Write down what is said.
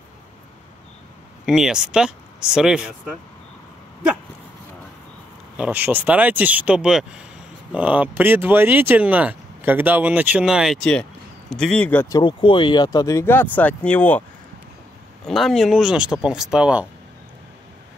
Место. Срыв. Место. Да. Хорошо. Старайтесь, чтобы предварительно, когда вы начинаете двигать рукой и отодвигаться от него, нам не нужно, чтобы он вставал.